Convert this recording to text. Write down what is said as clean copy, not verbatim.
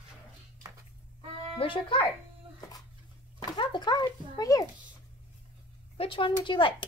Where's your card? You have the card right here. Which one would you like?